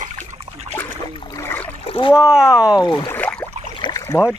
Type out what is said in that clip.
Wow! बहुत।